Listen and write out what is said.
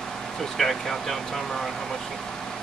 So it's got a countdown timer on how much.